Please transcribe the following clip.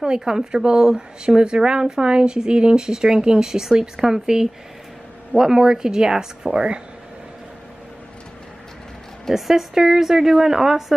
Definitely comfortable. She moves around fine. She's eating, she's drinking, she sleeps comfy. What more could you ask for? The sisters are doing awesome.